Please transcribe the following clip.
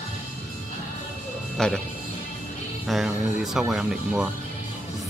Đây đây. Đây, G-Shock em định mua.